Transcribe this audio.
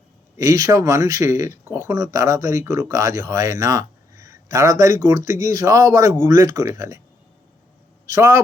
এইসব মানুষের কখনো তাড়াতাড়ি কোনো কাজ হয় না। তাড়াতাড়ি করতে গিয়ে সব আরও গুবলেট করে ফেলে, সব।